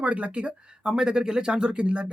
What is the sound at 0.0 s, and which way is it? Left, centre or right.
Speech, right.